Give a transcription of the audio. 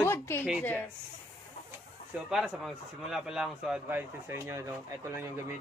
Wood cages. So para sa mga sisimula pa lang, so advice ko sa inyo, no, ito lang yung gamitin.